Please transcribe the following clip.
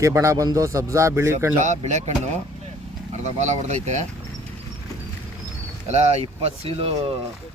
ಬಣ ಬಂದು ಸಬ್ಜಾ ಬಿಳಿ ಕಣ್ಣು. ಸಬ್ಜಾ, ಬಿಳೆ ಕಣ್ಣು, ಅರ್ಧ ಬಾಲ ಹೊಡೆದೈತೆ. ಎಲ್ಲ 20 ಸೀಲು.